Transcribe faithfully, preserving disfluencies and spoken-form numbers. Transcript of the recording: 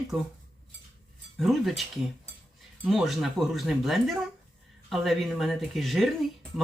Грудочки можна погружним блендером, але він у мене такий жирний.